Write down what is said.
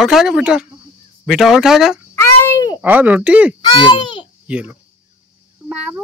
और खाएगा बेटा? बेटा और खाएगा? और रोटी? ये लो, ये लो। बाबू।